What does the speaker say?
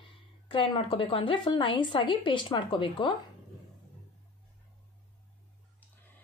Grind ಮಾಡ್ಕೋಬೇಕು. ಅಂದರೆ full ನೈಸಾಗಿ paste ಮಾಡ್ಕೋಬೇಕು.